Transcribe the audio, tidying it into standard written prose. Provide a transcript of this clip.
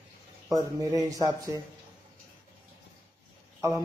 पर मेरे हिसाब से अब हम।